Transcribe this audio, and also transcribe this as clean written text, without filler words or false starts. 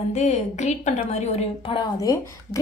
வந்து க்ரீட் பண்ணுற மாதிரி ஒரு படம் அது.